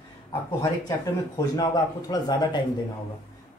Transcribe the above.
आपको हर एक चैप्टर में खोजना होगा, आपको थोड़ा ज़्यादा टाइम देना होगा।